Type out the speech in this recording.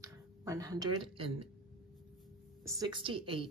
168.